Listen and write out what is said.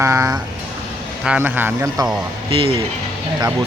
มา ทานอาหารกันต่อที่ชาบู